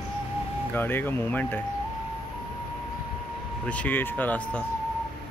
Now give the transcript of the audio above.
गाड़ी का मूवमेंट है, ऋषिकेश का रास्ता।